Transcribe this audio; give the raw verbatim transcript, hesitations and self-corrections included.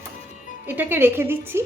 এটাকে রেখে দিচ্ছি।